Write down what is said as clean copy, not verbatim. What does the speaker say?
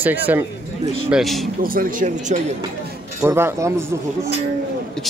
85. 92'şer buçuğa geliyor. Kurban damızlık olur.